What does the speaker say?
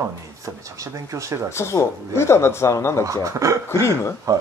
のに実はめちゃくちゃ勉強してた。そうそう、ウータンだってさ、なんだっけ、クリーム。